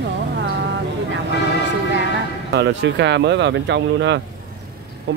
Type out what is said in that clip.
Nữa khi nào mà luật sư ra đó. Luật sư Kha mới vào bên trong luôn ha. Không.